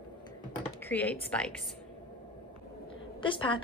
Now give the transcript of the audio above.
Create spikes. This path